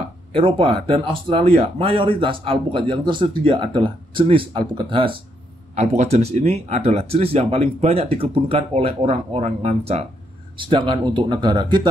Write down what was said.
Eropa, dan Australia, mayoritas alpukat yang tersedia adalah jenis alpukat Hass. Alpukat jenis ini adalah jenis yang paling banyak dikebunkan oleh orang-orang manca. Sedangkan untuk negara kita